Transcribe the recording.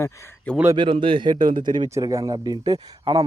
எவ்வளோ பேர் வந்து ஹேட்டை வந்து தெரிவிச்சிருக்காங்க அப்படின்ட்டு. ஆனால்